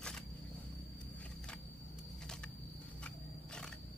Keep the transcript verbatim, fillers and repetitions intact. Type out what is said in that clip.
(no speech)